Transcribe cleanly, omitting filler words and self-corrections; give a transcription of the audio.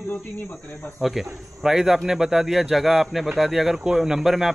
दो तीन ही बकरे बस। ओके, प्राइस आपने बता दिया, जगह आपने बता दिया। अगर कोई नंबर मैं।